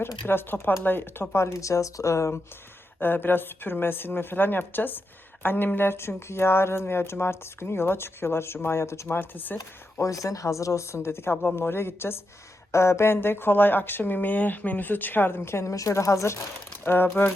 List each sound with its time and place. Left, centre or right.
0.3 s speech: left
1.5 s speech: left
3.0 s speech: left
9.1 s speech: left
9.6 s speech: left
15.7 s speech: left
16.8 s speech: left